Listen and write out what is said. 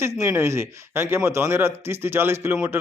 નિર્ણય છે, કારણ કે એમાં ધાનેરા 30થી 40 કિલોમીટર.